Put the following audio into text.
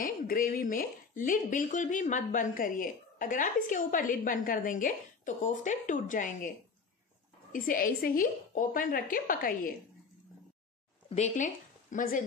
Gravy में lid बिल्कुल भी मत बंद करिए। अगर आप इसके ऊपर लिड बंद कर देंगे तो कोफ्ते टूट जाएंगे। इसे ऐसे ही ओपन रख के पकाइए। देख लें, मज़ेदार।